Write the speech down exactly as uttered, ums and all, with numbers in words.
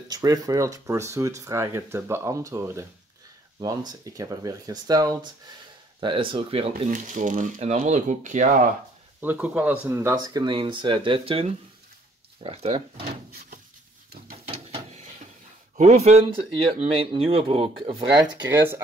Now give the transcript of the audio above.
Trivial Pursuit vragen te beantwoorden. Want ik heb er weer gesteld. Dat is ook weer al ingekomen. En dan wil ik ook, ja, wil ik ook wel eens een dasje eens uh, dit doen. Wacht, hè. Hoe vind je mijn nieuwe broek? Vraagt Chris.